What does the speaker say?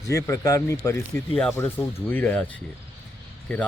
જે પ્રકારની પરિસ્થિતિ આપણે સૌ જોઈ રહ્યા છીએ કે.